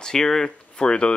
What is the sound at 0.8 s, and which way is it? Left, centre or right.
Speech, left.